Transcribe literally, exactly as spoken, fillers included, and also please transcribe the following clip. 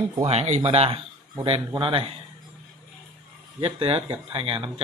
Của hãng Imada, model của nó đây, Z T S gạch hai nghìn năm trăm.